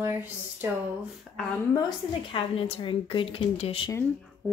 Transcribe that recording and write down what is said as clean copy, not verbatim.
Stove. Most of the cabinets are in good condition.